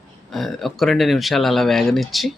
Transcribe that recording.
ఒక 2 నిమిషాలు అలా వేగనిచ్చి.